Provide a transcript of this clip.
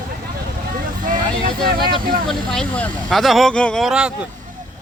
আচ্ছা হোক হোক, ওরা।